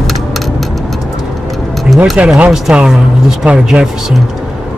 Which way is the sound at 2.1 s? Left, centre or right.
Right.